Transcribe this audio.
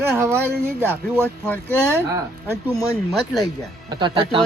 હવારની Dabhi watch ફરકે હે અને તું મન મત લઈ જા. તો.